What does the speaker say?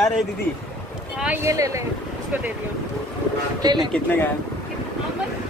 अरे दीदी। हाँ ये ले ले, उसको दे दियो। कितने कितने का है?